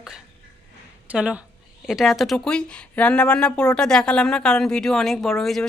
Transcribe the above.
চলো এটা এতটুকুই। রান্নাবান্না পুরোটা দেখালাম না, কারণ ভিডিও অনেক বড় হয়ে যাবে।